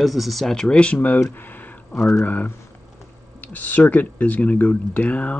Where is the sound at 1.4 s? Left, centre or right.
Left.